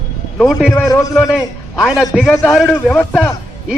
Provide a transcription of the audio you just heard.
120 రోజుల్లోనే ఆయన దిగజారుడు వ్యవస్థ ఈ.